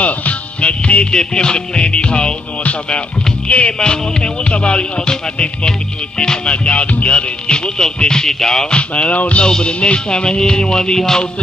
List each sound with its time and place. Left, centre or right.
0.0 s music: left
1.1 s music: left
2.6 s music: left
3.7 s music: centre
8.7 s music: left